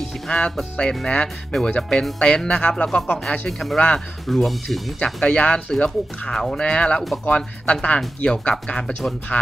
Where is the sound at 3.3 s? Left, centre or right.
Left.